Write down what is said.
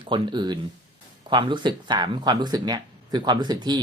คนอื่น ความรู้สึก3ความรู้สึกเนี่ยคือความรู้สึกที่